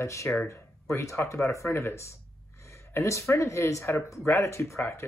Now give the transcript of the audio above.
Had shared, where he talked about a friend of his. And this friend of his had a gratitude practice.